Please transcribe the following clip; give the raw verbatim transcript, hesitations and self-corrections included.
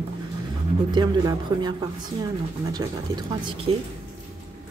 Au terme de la première partie, hein, donc on a déjà gratté trois tickets.